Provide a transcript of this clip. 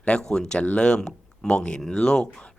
และคุณจะเริ่มมองเห็นโลก